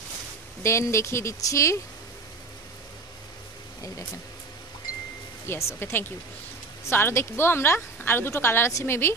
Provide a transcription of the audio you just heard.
দেন দেখিয়ে দিচ্ছি, এই দেখেন। Yes, okay, thank you. So আরও দেখবো আমরা, আরও দুটো কালার আছে মেবি।